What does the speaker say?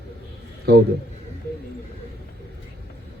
ಹೌದು.